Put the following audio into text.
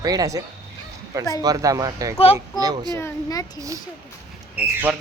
પડ્યા છે, પણ સ્પર્ધા માટે કંઈક લેવું છે. નથી. સ્પર્ધા.